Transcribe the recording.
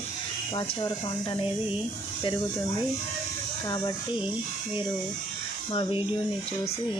Watch hour count అనేది పెరుగుతుంది. కాబట్టి మీరు మా వీడియోని చూసి.